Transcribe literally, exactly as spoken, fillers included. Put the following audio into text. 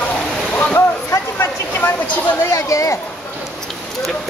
어, 사진만 찍지 말고 집어넣어야지.